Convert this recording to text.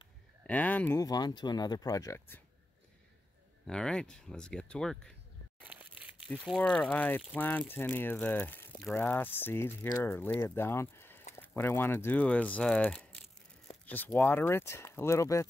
and move on to another project. All right, let's get to work. Before I plant any of the grass seed here or lay it down, what I want to do is just water it a little bit.